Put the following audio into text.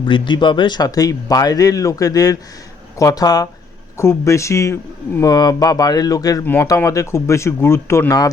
বৃদ্ধি পাবে। সাথেই বাইরের লোকেদের কথা খুব বেশি বা বাইরের লোকের মতামতে খুব বেশি গুরুত্ব না।